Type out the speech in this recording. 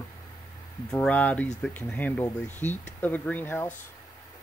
Varieties that can handle the heat of a greenhouse.